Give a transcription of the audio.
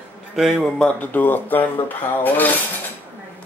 Today we're about to do a Thunder Power.